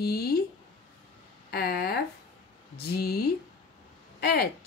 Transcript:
E, F, G, H.